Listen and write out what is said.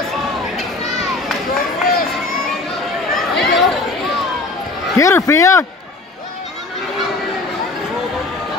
Get her, Fia.